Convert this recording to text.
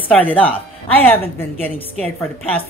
Started off. I haven't been getting scared for the past